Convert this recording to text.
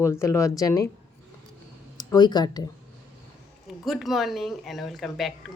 বলতে লজ্জা নেই, ওই কাটে। Good morning and welcome back to.